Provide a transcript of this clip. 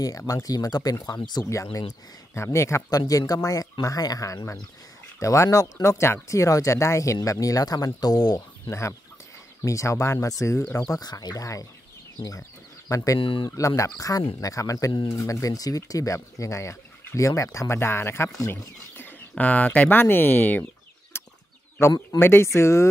บางทีมันก็เป็นความสุขอย่างหนึ่งนะครับเนี่ยครับตอนเย็นก็ไม่มาให้อาหารมัน แต่ว่านอกจากที่เราจะได้เห็นแบบนี้แล้วถ้ามันโตนะครับ มีชาวบ้านมาซื้อเราก็ขายได้ เนี่ยมันเป็นลำดับขั้นนะครับมันเป็นชีวิตที่แบบยังไงอะเลี้ยงแบบธรรมดานะครับนี่ ไก่บ้านนี่ เราไม่ได้ซื้อ